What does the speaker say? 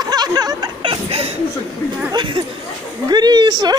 Гриша!